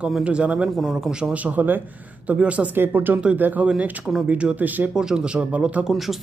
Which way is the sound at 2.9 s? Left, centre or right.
Right.